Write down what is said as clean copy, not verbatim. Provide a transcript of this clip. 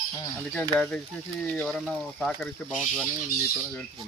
అందుకని దయచేసి ఎవరన్నా సహకరిస్తే బాగుంటుందని మీతో వేడుకుంటున్నాను.